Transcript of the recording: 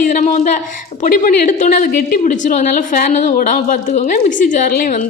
இது நம்ம வந்து பொடி பண்ணி எடுத்தோன்னே அது கெட்டி பிடிச்சிரும். அதனால் ஃபேன் எதுவும் ஓடாமல் பார்த்துக்கோங்க. மிக்சி ஜார்லேயும் வந்து.